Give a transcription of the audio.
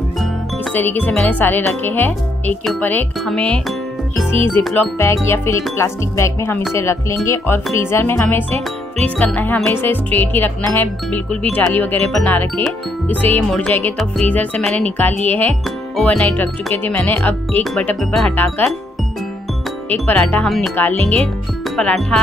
इस तरीके से मैंने सारे रखे हैं एक के ऊपर एक। हमें किसी जिपलॉक बैग या फिर एक प्लास्टिक बैग में हम इसे रख लेंगे और फ्रीज़र में हमें इसे फ्रीज़ करना है। हमें इसे स्ट्रेट ही रखना है, बिल्कुल भी जाली वगैरह पर ना रखें, उससे ये मुड़ जाएंगे। तो फ्रीज़र से मैंने निकाल लिए हैं, ओवरनाइट रख चुके थे मैंने। अब एक बटर पेपर हटाकर एक पराठा हम निकाल लेंगे। पराठा।